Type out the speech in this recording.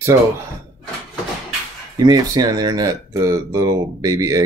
So, you may have seen on the internet the little baby egg.